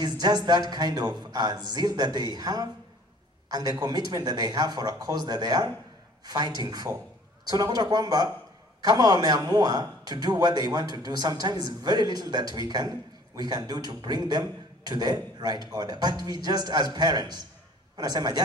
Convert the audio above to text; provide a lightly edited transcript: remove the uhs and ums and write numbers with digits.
It's just that kind of zeal that they have and the commitment that they have for a cause that they are fighting for. So unakuta kwamba kama wameamua to do what they want to do, sometimes very little that we can do to bring them to the right order. But we just as parents, wanasema just